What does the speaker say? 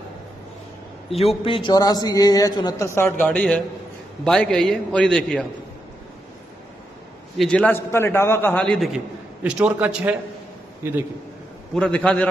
UP 84 AH 6960 गाड़ी है, bike है ये। और ये देखिए आप, ये जिला अस्पताल इटावा का हाल, ये देखिए स्टोर कक्ष है, ये देखिए पूरा दिखा दे रहा।